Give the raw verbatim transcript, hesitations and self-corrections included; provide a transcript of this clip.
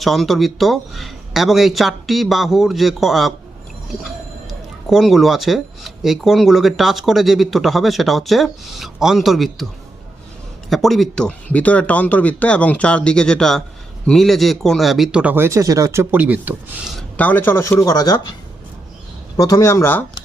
অন্তর্বৃত্ত এবং এই চারটি বাহুর যে ক- আহ, কোণগুলো আছে, এই কোণগুলোকে টাচ করে যে বৃত্তটা হবে সেটা হচ্ছে অন্তর্বৃত্ত, হ্যাঁ, পরিবৃত্ত। ভিতরে একটা অন্তর্বৃত্ত এবং চারদিকে যেটা মিলে যে কোণ আহ, বৃত্তটা হয়েছে সেটা হচ্ছে পরিবৃত্ত। তাহলে চলো শুরু করা যাক। প্রথমে আমরা